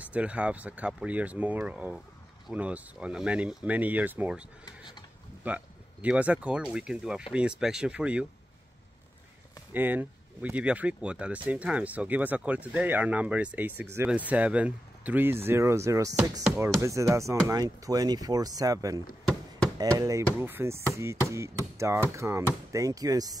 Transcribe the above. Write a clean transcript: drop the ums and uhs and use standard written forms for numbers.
Still have a couple years more, or who knows, on many, many years more. But give us a call. We can do a free inspection for you, and we give you a free quote at the same time. So give us a call today. Our number is 860-73006, or visit us online 24/7, laroofingct.com. Thank you and